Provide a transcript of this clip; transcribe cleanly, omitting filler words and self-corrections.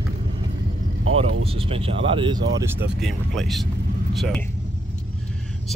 All the old suspension, a lot of this, all this stuff getting replaced. So.